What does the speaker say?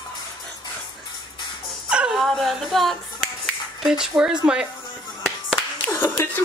Out of the box. Bitch, where's my... Which